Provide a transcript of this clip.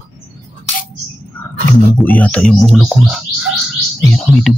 Dumugo yata yung ulo ko. Ayan, may dugo.